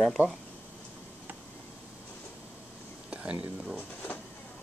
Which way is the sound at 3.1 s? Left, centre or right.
Right.